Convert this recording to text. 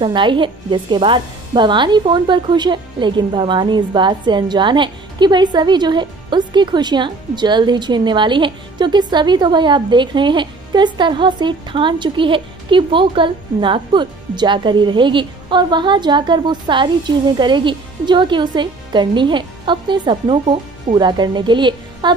पसंद आई है, जिसके बाद भवानी फोन पर खुश है, लेकिन भवानी इस बात से अनजान है कि भाई सभी जो है उसकी खुशियां जल्द ही छीनने वाली हैं, क्योंकि सभी तो भाई आप देख रहे हैं किस तरह से ठान चुकी है कि वो कल नागपुर जाकर ही रहेगी और वहां जाकर वो सारी चीजें करेगी जो कि उसे करनी है अपने सपनों को पूरा करने के लिए। अब।